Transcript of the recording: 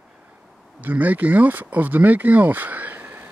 The making of of the making of.